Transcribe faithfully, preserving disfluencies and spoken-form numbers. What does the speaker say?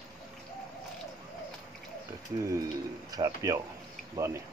ก็คือขาดเปรี้ยวตอนนี้